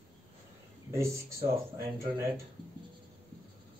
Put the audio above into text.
Basics of internet.